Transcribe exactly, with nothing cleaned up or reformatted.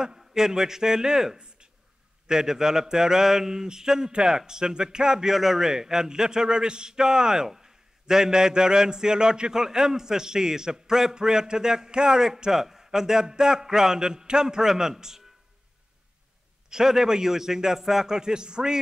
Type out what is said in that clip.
in which they lived. They developed their own syntax and vocabulary and literary style. They made their own theological emphases appropriate to their character and their background and temperament. So they were using their faculties freely.